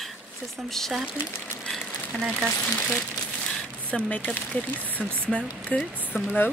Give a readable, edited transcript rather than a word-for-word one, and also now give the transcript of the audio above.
Did some shopping and I got some goodies, some makeup goodies, some smell goods, some lotion.